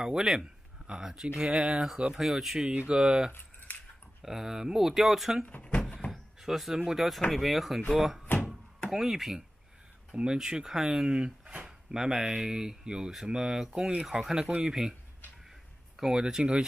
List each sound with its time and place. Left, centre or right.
0.0 s speech: centre
2.7 s speech: right
3.0 s speech: centre
3.7 s a sound: left
4.2 s speech: centre
5.4 s a sound: left
6.4 s speech: centre
8.9 s speech: centre
10.1 s speech: centre
16.0 s speech: centre